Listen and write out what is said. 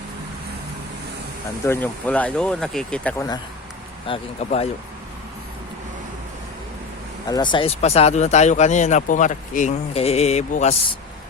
Andun yung pula. Doon, nakikita ko na aking kabayo. Alas 6 pasado na tayo kanina pumarking kay bukas.